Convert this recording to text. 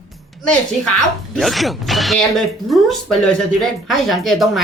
เนตรสีขาว สแกนเลยบรูซไปเลย student ให้สังเกตตรงไหน